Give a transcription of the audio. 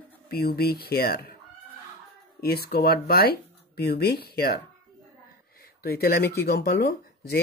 Pubic hair, is covered by pubic hair. তো এতিয়াহ'লে আমি কি গম পালো যে